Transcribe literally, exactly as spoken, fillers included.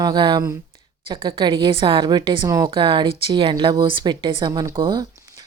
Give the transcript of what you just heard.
ఒక చక్కగా కడిగేసి ఆరబెట్టేసి నూక ఆడిచ్చి ఎండలో పోసి పెట్టేసామనుకో.